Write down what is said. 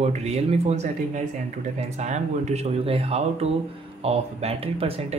About Realme phone setting guys, and today friends I am going to show you guys how to off battery percentage.